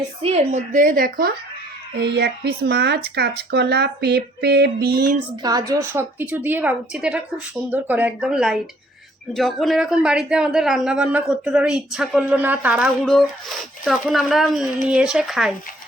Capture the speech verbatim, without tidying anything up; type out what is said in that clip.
এসছি। এর মধ্যে দেখো এই এক পিস মাছ, কাঁচকলা, পেঁপে, বিনস, গাজর সব কিছু দিয়ে বাবুর্চিতে এটা খুব সুন্দর করে, একদম লাইট। যখন এরকম বাড়িতে আমাদের রান্না বান্না করতে ধরো ইচ্ছা করলো না, তাড়াহুড়ো, তখন আমরা নিয়ে এসে খাই।